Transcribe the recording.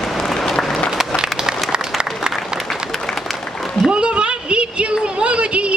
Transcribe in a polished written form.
Голова відділу молоді.